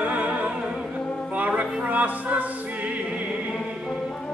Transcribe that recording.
Far across the sea.